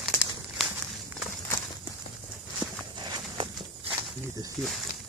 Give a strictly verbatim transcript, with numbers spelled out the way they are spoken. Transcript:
You need to see it.